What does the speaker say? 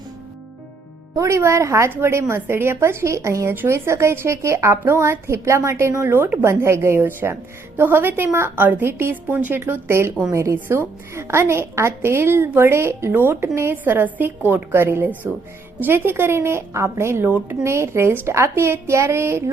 થોડી વાર હાથ વડે મસળ્યા પછી અહીંયા જોઈ શકાય છે કે આપણો આ થેપલા માટેનો લોટ બંધાઈ ગયો છે. તો હવે તેમાં અડધી ટીસ્પૂન જેટલું તેલ ઉમેરીશું અને આ તેલ વડે લોટને સરસથી કોટ કરી લેશું, જેથી કરીને આપણે લોટને રેસ્ટ આપીએ ત્યારે.